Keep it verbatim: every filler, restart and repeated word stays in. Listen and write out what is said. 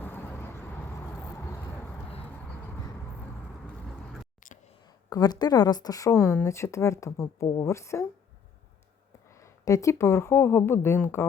Квартира розташована на четвертому поверсі п'ятиповерхового будинку.